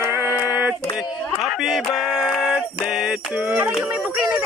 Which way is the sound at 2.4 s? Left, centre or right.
Centre.